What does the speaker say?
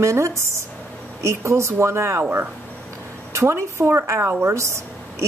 Minutes equals 1 hour. 24 hours.